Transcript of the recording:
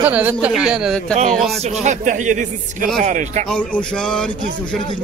هذا التحية، هذا التحية. شحال التحية دي سنسك الخارج. أشارك، أشارك.